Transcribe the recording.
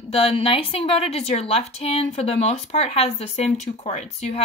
The nice thing about it is your left hand, for the most part, has the same two chords. You